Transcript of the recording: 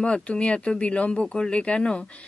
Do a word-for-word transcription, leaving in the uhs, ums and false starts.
তুমি এত বিলম্ব করলে কেন?